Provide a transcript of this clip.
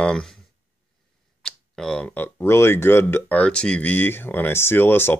A really good RTV. When I seal this, I'll